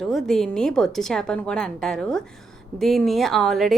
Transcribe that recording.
దీన్ని బొచ్చు చేపని కూడా అంటారు. దీన్ని ఆల్రెడీ.